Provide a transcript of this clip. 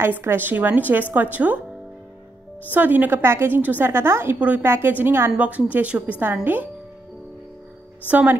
Ice crush ఇవన్నీ చేసుకోవచ్చు. So దీని యొక్క ప్యాకేజింగ్ చూసారు కదా, ఇప్పుడు ఈ ప్యాకేజింగ్ అన్బాక్సింగ్ చేసి చూపిస్తానండి. సో మనకి